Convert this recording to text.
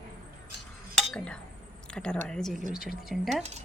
കണ്ടോ, കറ്റാർവാഴയുടെ ജെല്ല് ഒഴിച്ചെടുത്തിട്ടുണ്ട്.